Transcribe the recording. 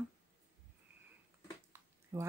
Eu